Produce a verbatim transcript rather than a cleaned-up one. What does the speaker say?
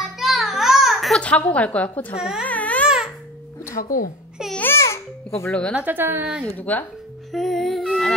코 자고 갈 거야. 코 자고. 코 자고. 이거 몰라. 왜나 짜잔. 이거 누구야?